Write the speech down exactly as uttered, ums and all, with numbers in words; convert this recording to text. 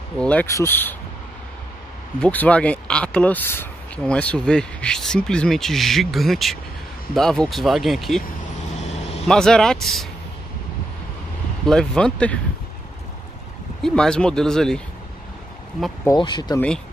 Lexus, Volkswagen Atlas, que é um S U V simplesmente gigante da Volkswagen aqui. Maserati, Levante e mais modelos ali. Uma Porsche também.